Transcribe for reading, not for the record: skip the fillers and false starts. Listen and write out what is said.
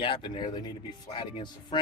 Gap in there. They need to be flat against the frame.